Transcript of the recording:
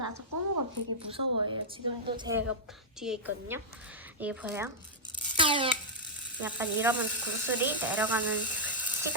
나서 꼬모가 되게 무서워해요. 지금도 제 옆 뒤에 있거든요. 이게 보여요? 약간 이러면서 구슬이 내려가는.